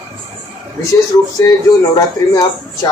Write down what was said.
विशेष रूप से जो नवरात्रि में आप